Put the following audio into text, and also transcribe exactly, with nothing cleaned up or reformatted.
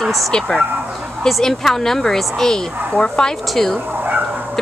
Skipper. His impound number is A four five two.